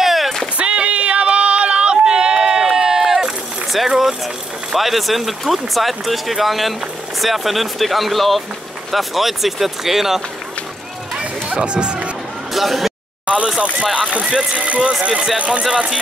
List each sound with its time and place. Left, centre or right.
0.0 s run: centre
0.6 s a sound: right
2.0 s run: right
4.7 s speech: centre
11.5 s speech: right
12.5 s speech: centre
13.6 s speech: right